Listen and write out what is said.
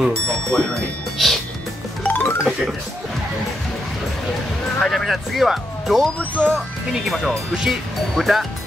こういうふうに。はい、じゃあ皆さん次は動物を見に行きましょう。牛、豚。